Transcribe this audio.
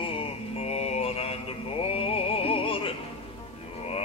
More and more. You